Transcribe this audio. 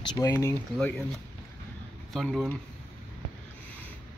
It's raining, lightning, thundering.